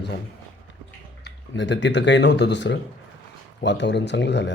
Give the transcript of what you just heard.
झालं. नाही तर तिथं काही नव्हतं दुसरं. वातावरण चांगलं झालं.